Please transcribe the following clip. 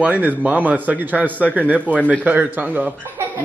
Wanting his mama, trying to suck her nipple, and they cut her tongue off.